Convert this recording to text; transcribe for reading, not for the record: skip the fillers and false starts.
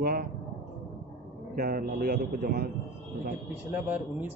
हुआ क्या लालू यादव को जमा? देखिए, पिछला बार 19।